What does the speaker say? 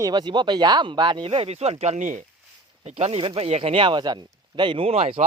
ว่าสิบ่ไปยามบาดนี้เลยไปส่วนจอนนี่ ให้จอนนี่เป็นพระเอกให้แน่ว่าซั่นได้หนูน้อยสอง